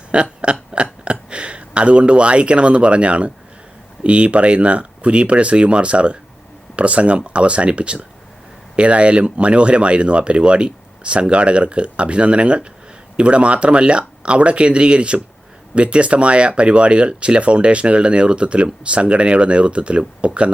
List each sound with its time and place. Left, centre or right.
0.1 s burping: right
0.7 s speech: right